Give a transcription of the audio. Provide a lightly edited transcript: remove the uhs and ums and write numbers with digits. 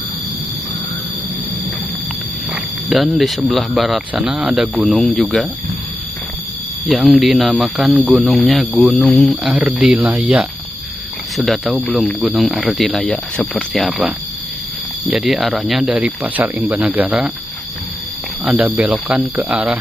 Dan di sebelah barat sana ada gunung juga yang dinamakan gunungnya Gunung Ardilaya. Sudah tahu belum Gunung Ardilaya seperti apa? Jadi arahnya dari Pasar Imbanagara ada belokan ke arah